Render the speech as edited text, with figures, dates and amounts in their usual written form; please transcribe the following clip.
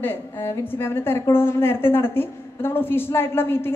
വിൻസി മാമിന് തിരക്കുള്ളൂ നമ്മൾ നേരത്തെ നടത്തി. അപ്പോൾ നമ്മൾ ഒഫീഷ്യലായിട്ടുള്ള മീറ്റിംഗ്.